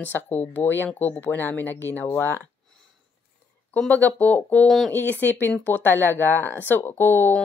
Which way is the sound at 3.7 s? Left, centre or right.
Centre.